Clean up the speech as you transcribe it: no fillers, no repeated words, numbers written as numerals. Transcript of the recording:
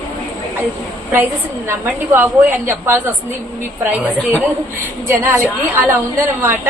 అది ప్రైజెస్ నమ్మండి బాబోయ్ అని చెప్పాల్సి వస్తుంది మీ ప్రైజెస్ నేను జనాలకి అలా ఉందన్నమాట.